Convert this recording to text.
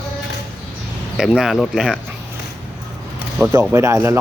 เต็มหน้ารถเลยฮะ รถจะออกไม่ได้แล้ว